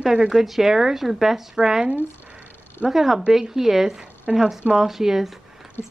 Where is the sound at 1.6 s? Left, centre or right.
Right.